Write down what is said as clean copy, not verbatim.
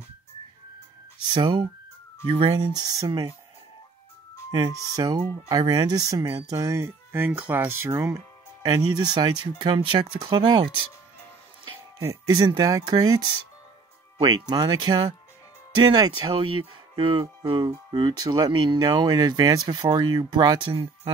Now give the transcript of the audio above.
So, you ran into Samantha. So, I ran to Samantha in classroom, and he decided to come check the club out. Isn't that great? Wait, Monika, didn't I tell you to let me know in advance before you brought in